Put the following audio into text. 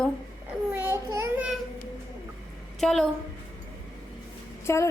চলো চলো।